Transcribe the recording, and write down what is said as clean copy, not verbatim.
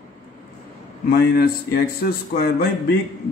Minus x square by b.